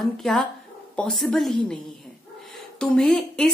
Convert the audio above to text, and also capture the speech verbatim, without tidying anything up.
क्या पॉसिबल ही नहीं है। तुम्हें इस।